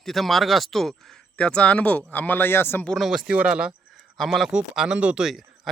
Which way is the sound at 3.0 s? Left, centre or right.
Centre.